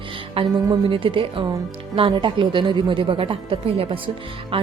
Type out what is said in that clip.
आणि मग मम्मीने तिथे नाणं टाकलं होतं नदीमध्ये, बघा टाकतात पहिल्यापासून. आणि